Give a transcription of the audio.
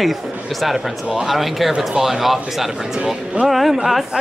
Just out of principle. I don't even care if it's falling off, just out of principle. All right, I